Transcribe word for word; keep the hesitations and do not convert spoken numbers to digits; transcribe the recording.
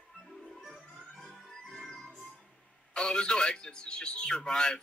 Oh, there's no exits. It's just survive.